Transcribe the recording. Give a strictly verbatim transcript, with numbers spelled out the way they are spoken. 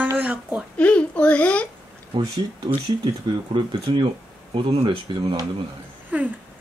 うん、おいしい。美味しい、美味しいって言ってくれる。これ別に音のレシピでも何でもない。うん。